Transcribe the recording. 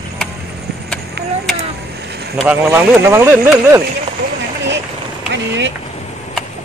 ระวังระวังลื่นระวังลื่นลื่นลื่น ไม่นี่